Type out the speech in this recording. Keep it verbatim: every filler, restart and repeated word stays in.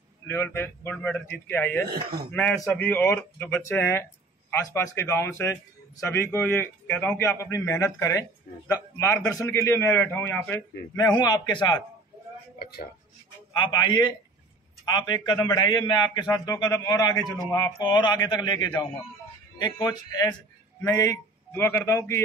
Level पे gold medal जीत के आई है। मैं सभी और जो बच्चे हैं आसपास के गांवों से, सभी को ये कहता हूँ कि आप अपनी मेहनत करें। मार्गदर्शन के लिए मैं बैठा हूँ यहाँ पे, मैं हूँ आपके साथ। अच्छा। आप आइए, आप एक कदम बढ़ाइए, मैं आपके साथ दो कदम और आगे चलूंगा, आपको और आगे तक लेके जाऊंगा। एक कोच ऐस मैं यही दुआ करता हूँ कि।